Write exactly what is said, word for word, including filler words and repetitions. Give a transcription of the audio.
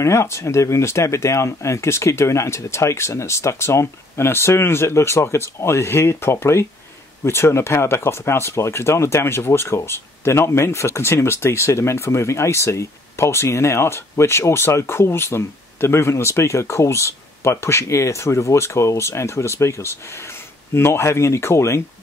And out, and then we're going to stab it down and just keep doing that until it takes and it stucks on. And as soon as it looks like it's adhered properly, we turn the power back off the power supply, because we don't want to damage the voice coils. They're not meant for continuous D C, they're meant for moving A C, pulsing in and out, which also cools them. The movement of the speaker cools by pushing air through the voice coils and through the speakers. Not having any cooling,